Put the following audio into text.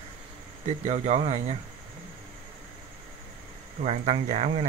Tích vô chỗ này nha. Các bạn tăng giảm cái này.